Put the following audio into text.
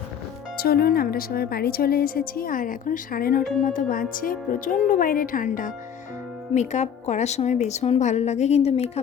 চলুন, আমরা সবাই বাড়ি চলে এসেছি। আর এখন 9:30টার মতো বাজছে, প্রচণ্ড বাইরে ঠান্ডা। মেকআপ করার সময় ভীষণ ভালো লাগে, কিন্তু মেকআপ।